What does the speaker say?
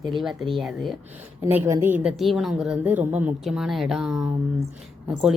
தெளிவாக தெரியாது. இன்றைக்கி வந்து இந்த தீவனங்கிறது வந்து ரொம்ப முக்கியமான இடம். கோழி.